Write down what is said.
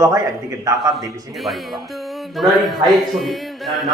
হয়, একদিকে ডাকাত দেবী সিং এর বাড়ি বলা হয়। ওনারই ভাইয়ের ছবি।